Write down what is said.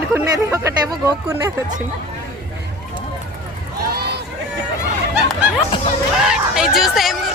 అనుకునేది ఒకటేమో గోక్కునేది వచ్చింది. ఇది చూస్తే ఏం?